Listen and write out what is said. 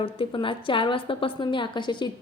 आवडते, पण आज 4 वाजतापासून मी आकाशाची.